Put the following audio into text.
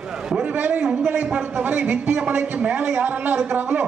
ஒருவேளை உங்களை பொறுத்தவரை விந்தியமலைக்கு மேல யாரெல்லாம் இருக்கிறாங்களோ.